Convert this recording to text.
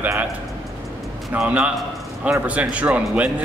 That. Now I'm not 100% sure on when this